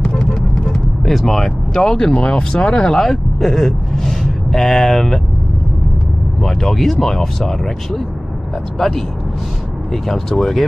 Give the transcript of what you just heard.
There's my dog and my offsider, hello. My dog is my offsider, actually. That's Buddy. He comes to work